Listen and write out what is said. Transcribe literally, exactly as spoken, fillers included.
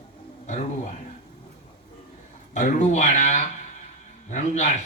અરડુવાળા, અરડુવાળા Ranuja.